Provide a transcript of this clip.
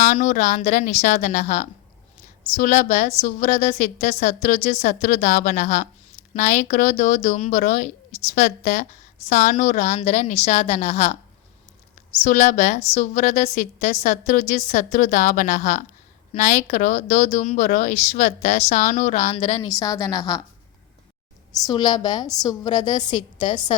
சாணூராந்திர நிஷாதனஹ. சுலப சுவ்ரத சித்த சத்ருஜித் சத்ருதாபனஹ. நயக்ரோதோதும்பரோ இஸ்வத்த சாணூராந்திர நிஷாதனஹ. சுலப சுவ்ரத சித்த சத்ருஜித் சத்ருதாபனஹ. நயக்ரோதோதும்பரோ இஸ்வத்த சாணூராந்திர நிஷாதனஹ. சுலப சுவ்ரத சித்த.